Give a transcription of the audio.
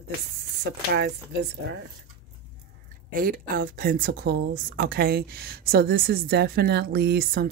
This surprise visitor. Eight of Pentacles. Okay, so this is definitely some